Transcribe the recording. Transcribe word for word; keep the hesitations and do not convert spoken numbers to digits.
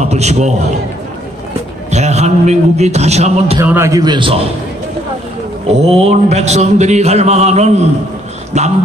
아프시고 대한민국이 다시 한번 태어나기 위해서 온 백성들이 갈망하는 남.